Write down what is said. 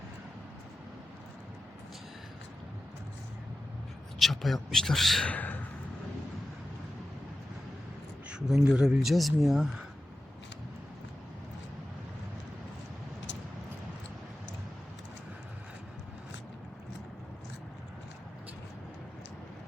Çapa yapmışlar. Şuradan görebileceğiz mi ya?